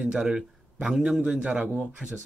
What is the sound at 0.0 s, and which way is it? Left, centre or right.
Speech, centre.